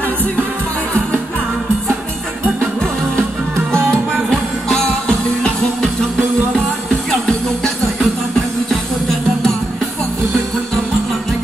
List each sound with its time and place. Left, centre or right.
3.2 s music: right
4.3 s music: centre